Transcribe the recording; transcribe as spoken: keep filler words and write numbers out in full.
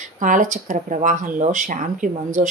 కాలచక్ర ప్రవాహంలో శ్యామ్కి మంజు.